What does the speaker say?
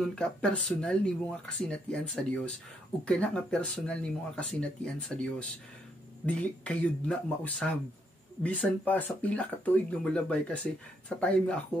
Ka personal nimo nga kasinatian sa Dios, ug kana nga personal nimo nga kasinatian sa Dios dili kayod na mausab bisan pa sa pila ka tuig nga molabay. Kasi sa time nga ako.